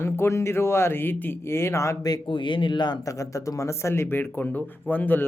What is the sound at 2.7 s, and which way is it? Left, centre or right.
Speech, left.